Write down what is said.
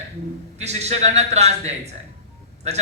की शिक्षकांना त्रास द्यायचा आहे.